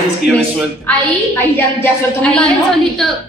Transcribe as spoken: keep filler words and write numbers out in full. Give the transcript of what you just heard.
Es que yo me suelto. Ahí, Ahí ya, ya suelto mi ahí el mano. Solito.